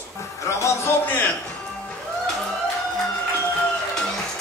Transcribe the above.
Роман Зобнин.